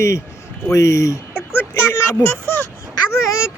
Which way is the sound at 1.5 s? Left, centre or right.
Left.